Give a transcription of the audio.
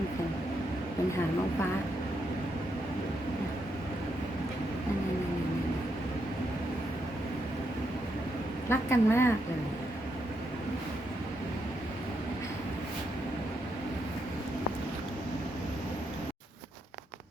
กัน เป็นหางน้องฟ้า นั่นๆๆๆ รักกันมากเลย